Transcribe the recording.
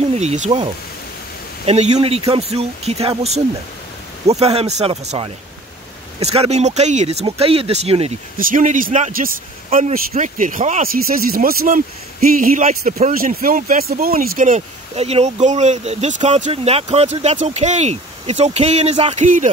Unity as well. And the unity comes through Kitab wa Sunnah. Wa faham salaf salih. It's got to be muqayyad. It's muqayyad, this unity. This unity is not just unrestricted. Khalas, he says he's Muslim. He likes the Persian Film Festival and he's going to, go to this concert and that concert. That's okay. It's okay in his aqidah.